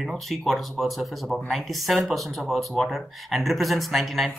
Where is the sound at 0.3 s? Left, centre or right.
Centre.